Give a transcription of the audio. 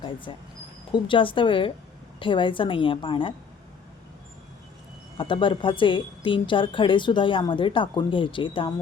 टाकायचं आहे. खूप जास्त वेळ ठेवायचा नाही आहे पाण्यात. आता बर्फाचे 3-4 खडेसुद्धा यामध्ये टाकून घ्यायचे, त्यामुळे.